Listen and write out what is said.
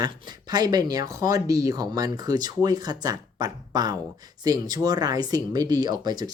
ไพ่ใบนี้ข้อดีของมันคือช่วยขจัดปัดเป่า สิ่งชั่วร้ายสิ่งไม่ดีออกไปจาก